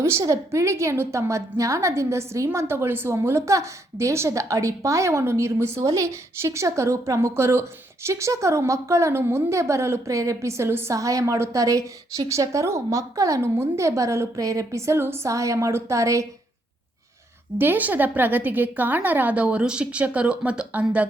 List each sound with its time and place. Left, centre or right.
0.0 s a woman's voice: right
10.9 s a woman's voice: right
17.6 s a woman's voice: right